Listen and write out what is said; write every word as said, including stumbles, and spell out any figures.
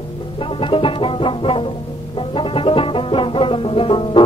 (no speech)